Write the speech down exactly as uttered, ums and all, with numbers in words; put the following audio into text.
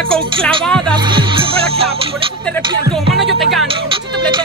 Con clavadas, siempre la clavo, por eso te reviento, mano, yo te gano, mucho te.